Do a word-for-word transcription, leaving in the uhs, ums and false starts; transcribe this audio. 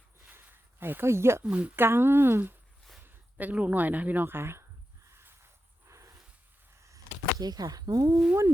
ไก่ก็เยอะเหมือนกัน แต่ลูกหน่อยนะพี่น้องค่ะ โอเคค่ะนู้น